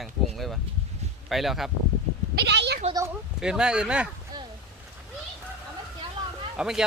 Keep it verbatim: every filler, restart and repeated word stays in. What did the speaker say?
งพุ่งเลยวะ ไปแล้วครับ ไม่ได้ยังเขาดง อื่นมาอื่นมา เออ เอามาเสียรอมา เอามาเกี่ยว